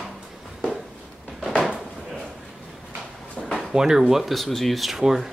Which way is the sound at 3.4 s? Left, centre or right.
Centre.